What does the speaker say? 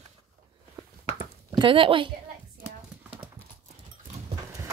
Go that way. Get Lexi out.